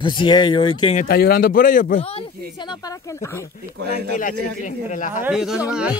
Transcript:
Pues sí, ellos. ¿Y quién está llorando por ellos, pues? No, le estoy diciendo para que no. Tranquila, chiqui, relajada.